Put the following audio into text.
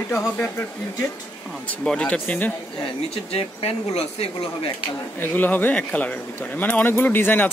এটা হবে আপনার প্রিন্টেড। আচ্ছা, বডিটা প্রিন্টেড। হ্যাঁ, নিচের যে প্যানগুলো আছে এগুলো হবে এক কালার। এগুলো হবে এক কালারের ভিতরে, মানে অনেকগুলো ডিজাইন আছে।